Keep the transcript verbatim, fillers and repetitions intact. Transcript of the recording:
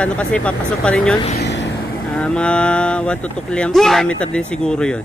Ano kasi papasok pa rin yun. Uh, mga one to two kilometer din siguro yun.